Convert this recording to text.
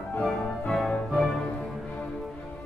(no speech)